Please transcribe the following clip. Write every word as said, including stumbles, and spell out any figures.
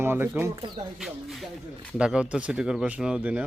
আলাইকুম। ঢাকা উত্তর সিটি কর্পোরেশনের অধীনে।